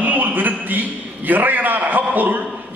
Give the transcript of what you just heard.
நூல் விருத்தி, இறையனார் அகப்பொருள்.